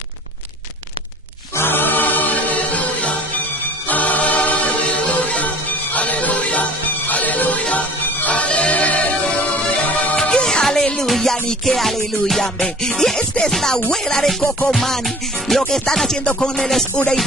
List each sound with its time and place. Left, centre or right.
1.6 s choir: left
2.6 s music: left
3.8 s choir: left
5.9 s music: left
9.8 s music: left
10.1 s music: centre
16.3 s music: centre
16.5 s music: centre